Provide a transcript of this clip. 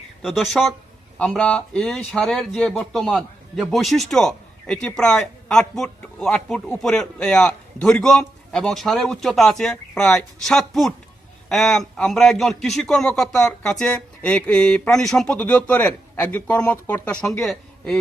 তো দর্শক, আমরা এই সারের যে বর্তমান যে বৈশিষ্ট্য, এটি প্রায় 8 ফুট উপরে দৈর্ঘ্য এবং সারের উচ্চতা আছে প্রায় 7 ফুট। আমরা একজন কৃষি কর্মকর্তার কাছে, এই প্রাণী সম্পদ অধিদপ্তরের একজন কর্মকর্তার সঙ্গে এই।